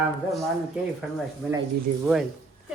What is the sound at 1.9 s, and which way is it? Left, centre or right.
Speech, right.